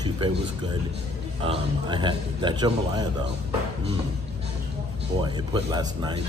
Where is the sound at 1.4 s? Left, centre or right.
Centre.